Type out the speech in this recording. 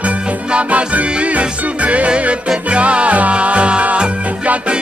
Να μας ζήσουνε παιδιά, γιατί.